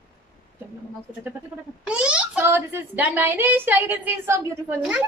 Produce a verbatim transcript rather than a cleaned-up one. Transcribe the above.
So this is done by Nisha. You can see, so beautiful.